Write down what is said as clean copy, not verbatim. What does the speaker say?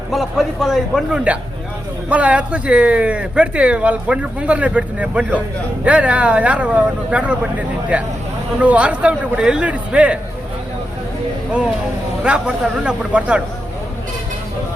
మళ్ళీ 10-15 బండ్లు ఉండే. మళ్ళీ ఎత్తుకొచ్చి పెడితే వాళ్ళ బండ్లు ముందరనే పెడుతుంది బండ్లు. ఏ యార నువ్వు పెట్రోల్ బండి తింటే నువ్వు అరుస్తా ఉంటే కూడా ఎల్లుడిసివే రా పడతాడు, అప్పుడు పడతాడు.